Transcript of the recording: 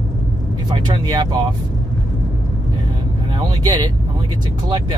If I turn the app off, and I only get to collect that.